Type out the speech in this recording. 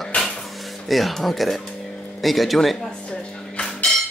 Yeah, I'll get it. There you go, do you want it?